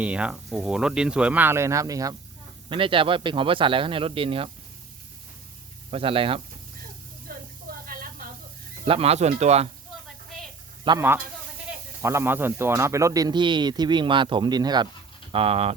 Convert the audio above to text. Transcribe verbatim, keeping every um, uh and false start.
นี่ครับโอ้โหรถดินสวยมากเลยนะครับนี่ครับ ไม่แน่ใจว่าเป็นของบริษัทอะไรครับเนี่ยรถดินครับ บริษัทอะไรครับ ส่วนตัวค่ะรับเหมา รับเหมาส่วนตัว ทั่วประเทศ รับเหมา ทั่วประเทศ ขอรับเหมาส่วนตัวเนาะเป็นรถดินที่ที่วิ่งมาถมดินให้กับอ่า